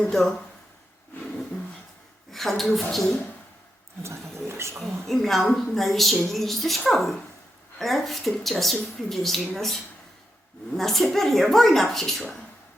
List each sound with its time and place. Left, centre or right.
0.1 s speech: centre
2.3 s speech: centre
4.4 s speech: right
4.8 s speech: centre